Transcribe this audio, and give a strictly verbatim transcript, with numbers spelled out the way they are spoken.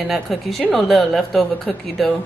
Nut cookies. You know, little leftover cookie dough.